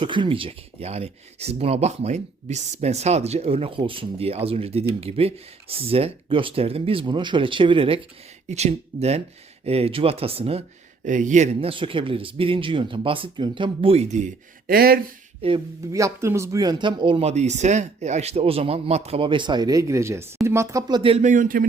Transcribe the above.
Sökülmeyecek. Yani siz buna bakmayın. Ben sadece örnek olsun diye az önce dediğim gibi size gösterdim. Biz bunu şöyle çevirerek içinden cıvatasını yerinden sökebiliriz. Birinci yöntem, basit yöntem bu idi. Eğer yaptığımız bu yöntem olmadı ise işte o zaman matkaba vesaireye gireceğiz. Şimdi matkapla delme yöntemini